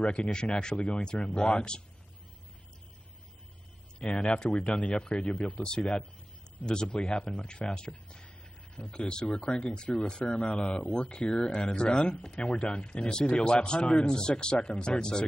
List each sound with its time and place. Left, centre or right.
0.0 s speech: left
4.0 s speech: left
8.9 s speech: left